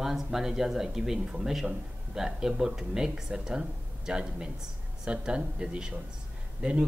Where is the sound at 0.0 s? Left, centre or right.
Centre.